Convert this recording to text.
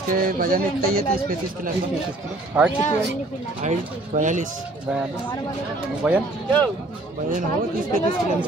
के वजन इतना ही है, 30-35 किलो। 30-35 किलो। हाइट कितनी है? हाइट 42। 42। वजन? वजन हो 30-35 किलो।